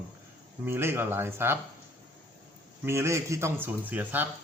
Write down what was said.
มีเลขละลายทรัพย์ มีเลขที่ต้องสูญเสียทรัพย์